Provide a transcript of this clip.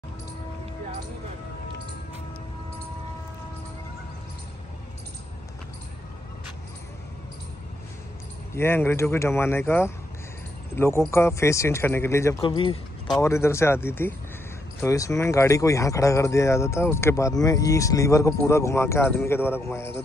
यह अंग्रेज़ों के ज़माने का लोगों का फेस चेंज करने के लिए, जब कभी पावर इधर से आती थी तो इसमें गाड़ी को यहाँ खड़ा कर दिया जाता था। उसके बाद में ये इस लीवर को पूरा घुमा के आदमी के द्वारा घुमाया जाता था।